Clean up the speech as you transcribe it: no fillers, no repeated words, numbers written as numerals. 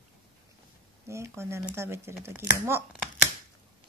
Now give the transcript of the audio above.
ね、こんなの食べてる時でも。